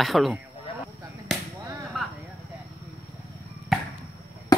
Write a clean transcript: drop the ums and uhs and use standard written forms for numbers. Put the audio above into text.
Luôn.